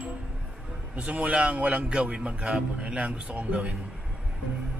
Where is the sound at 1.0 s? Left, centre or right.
Right.